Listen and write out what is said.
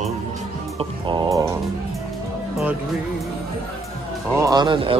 Once upon a dream. Oh, Anna and